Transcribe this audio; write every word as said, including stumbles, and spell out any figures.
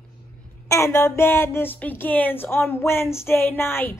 And the madness begins on Wednesday night.